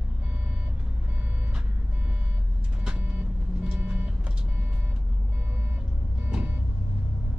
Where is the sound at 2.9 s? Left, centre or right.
Right.